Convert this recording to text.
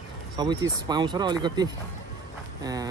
सबै चिज पाउँछ र अलिकति।